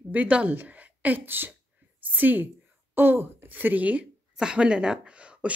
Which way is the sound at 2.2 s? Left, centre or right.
Right.